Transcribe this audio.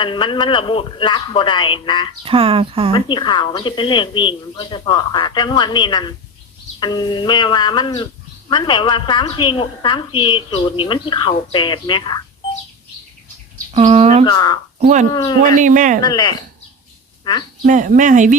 มันระบุหลักบ่ได้นะ ค่ะค่ะ มันสิเข้า มันจะเป็นเลขวิ่งโดยเฉพาะค่ะ แต่งวดนี้นั่น อันแม่ว่ามันแบบว่าสามสี่สูตรนี่มันสิเข้าแปดไหมค่ะ อ๋อ แล้วก็ งวดนี้แม่ นั่นแหละ ฮะ แม่ให้วิ่ง